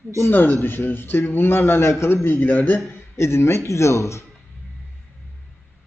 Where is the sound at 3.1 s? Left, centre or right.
Left.